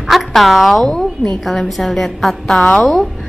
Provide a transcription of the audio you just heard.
Atau nih kalian bisa lihat, atau.